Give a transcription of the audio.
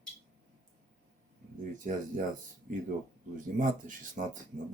Дивіться, я відео буду знімати 16 на.